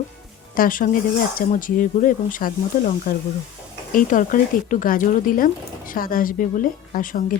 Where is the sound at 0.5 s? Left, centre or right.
Left.